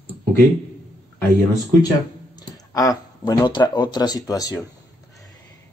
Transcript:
Ok, ahí ya no escucha. Ah, bueno, otra situación.